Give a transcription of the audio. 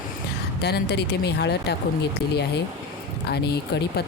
त्यानंतर इथे मी हळद टाकून घेतलेली आहे आणि कढीपत्ता.